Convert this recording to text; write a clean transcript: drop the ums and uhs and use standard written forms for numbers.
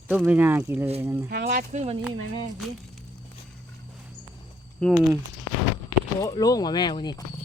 ต้มไม่นากินเลยนั่นนะ ทางลาดขึ้นวันนี้มีไหมแม่พี่ งง โอ้โล่งว่ะแม่วันนี้